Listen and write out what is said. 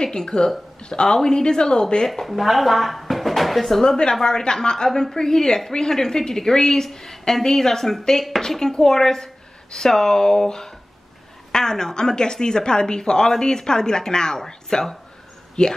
Chicken cook. So all we need is a little bit, not a lot. Just a little bit. I've already got my oven preheated at 350 degrees, and these are some thick chicken quarters. So I don't know. I'm gonna guess these will probably be, for all of these, probably be like an hour. So yeah.